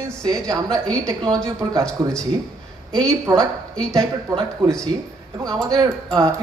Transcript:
সে যে আমরা এই টেকনোলজির উপর কাজ করেছি, এই প্রোডাক্ট, এই টাইপের প্রোডাক্ট করেছি এবং আমাদের।